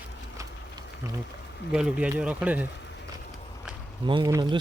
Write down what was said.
ગલુડિયા જો રખડે છે. મંગુનો.